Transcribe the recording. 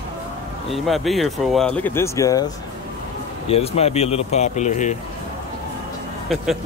You might be here for a while. Look at this, guys. Yeah, this might be a little popular here.